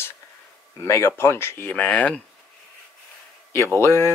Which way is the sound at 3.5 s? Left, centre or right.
Left.